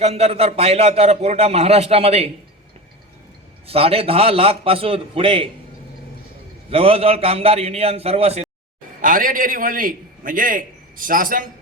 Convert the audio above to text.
एकंदर जर पाहिलं तर पूर्ण महाराष्ट्रामध्ये 10.5 लाख पासून पुढे जवळजवळ कामगार युनियन सर्व आरे डेअरी वळली म्हणजे शासन.